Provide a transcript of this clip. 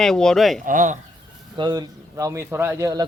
วัวด้วย อ๋อ คือเรามีธุระเยอะแล้ว